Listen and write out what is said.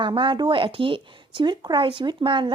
ราม่าด้วยอาทิ ชีวิตใครชีวิตมัน